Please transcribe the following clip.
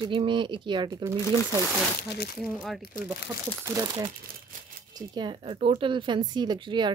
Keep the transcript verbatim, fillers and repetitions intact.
में एक ये article medium size में दिखा देती हूँ। आर्टिकल बहुत खूबसूरत है, ठीक है, total fancy luxury.